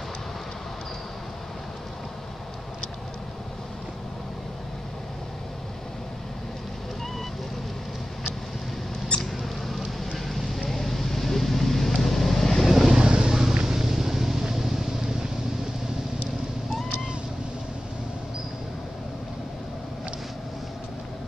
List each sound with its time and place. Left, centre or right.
9.1 s rodents: left
10.1 s a sound: centre
10.7 s vehicle: centre
12.6 s vehicle: centre
13.3 s vehicle: centre